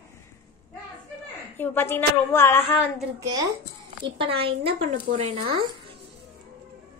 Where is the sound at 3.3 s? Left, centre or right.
Centre.